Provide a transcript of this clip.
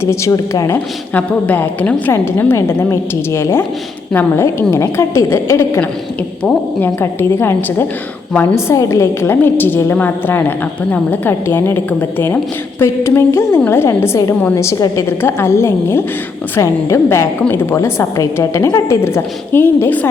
വെച്ച് കൊടുക്കുകയാണ്. അപ്പോൾ ബാക്കിനും ഫ്രണ്ടിനും വേണ്ടുന്ന മെറ്റീരിയൽ നമ്മൾ ഇങ്ങനെ കട്ട് ചെയ്ത് എടുക്കണം. ഇപ്പോൾ ഞാൻ കട്ട് ചെയ്ത് കാണിച്ചത് വൺ സൈഡിലേക്കുള്ള മെറ്റീരിയൽ മാത്രമാണ്. അപ്പോൾ നമ്മൾ കട്ട് ചെയ്യാൻ എടുക്കുമ്പോഴത്തേനും പറ്റുമെങ്കിൽ നിങ്ങൾ രണ്ട് സൈഡും ഒന്നിച്ച് കട്ട് ചെയ്തെടുക്കുക, അല്ലെങ്കിൽ ഫ്രണ്ടും ബാക്കും ഇതുപോലെ സെപ്പറേറ്റ് ആയിട്ട് തന്നെ കട്ട് ചെയ്തെടുക്കുക. ഇതിന്റെ